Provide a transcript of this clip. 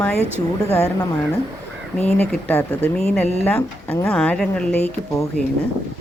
ചൂട് കാരണമാണ് മീൻ കിട്ടാത്തത്. മീനെല്ലാം അങ്ങ് ആഴങ്ങളിലേക്ക് പോവുകയാണ്.